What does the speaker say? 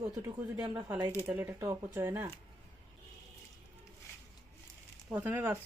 অতটুকু যদি আমরা ফালাই দিই তাহলে এটা একটা অপচয় না? প্রথমে ভাবছি।